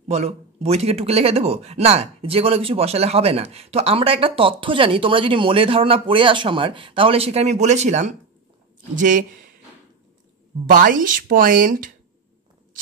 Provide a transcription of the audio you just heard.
বলো, বই থেকে টুকে লিখে দেবো? না, যে কোনো কিছু বসালে হবে না। তো আমরা একটা তথ্য জানি, তোমরা যদি মোলের ধারণা পড়ে আসো আমার, তাহলে সেখানে আমি বলেছিলাম যে 22.